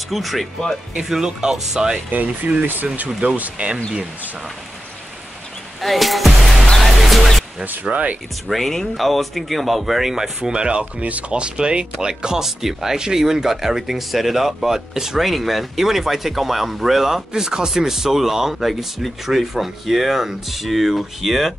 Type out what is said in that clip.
School trip. But if you look outside and if you listen to those ambient sounds, that's right, it's raining. I was thinking about wearing my Fullmetal Alchemist cosplay, like costume. I actually even got everything set it up, but it's raining, man. Even if I take out my umbrella, this costume is so long. Like, it's literally from here until here.